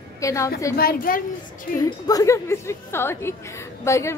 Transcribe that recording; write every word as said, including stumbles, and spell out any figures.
के नाम से, burger mystery burger mystery sorry burger.